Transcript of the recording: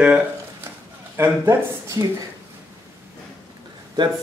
And that stick,